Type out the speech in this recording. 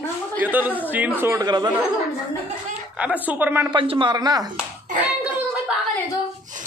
ये तो scene shot करा था ना। अबे सुपरमैन पंच मारना। पागल है तो।